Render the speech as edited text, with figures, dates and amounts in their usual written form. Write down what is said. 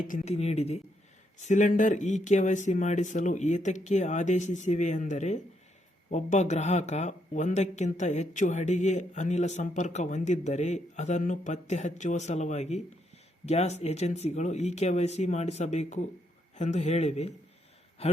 ನೀಡಿದೆ. Cylinder E-KYC ಮಾಡಿಸಲು ಏತಕ್ಕೆ ಆದೇಶಿಸಿವೆ ಎಂದರೆ, ಒಬ್ಬ ಗ್ರಾಹಕ ಒಂದಕ್ಕಿಂತ ಹೆಚ್ಚು ಅಡಿಗೆ ಅನಿಲ ಸಂಪರ್ಕ ಹೊಂದಿದ್ದರೆ ಅದನ್ನು ಪತ್ತೆ ಹಚ್ಚುವ ಸಲುವಾಗಿ ಗ್ಯಾಸ್ ಏಜೆನ್ಸಿಗಳು ಇ-ಕೆವೈಸಿ ಮಾಡಿಸಬೇಕು ಎಂದು ಹೇಳಿವೆ.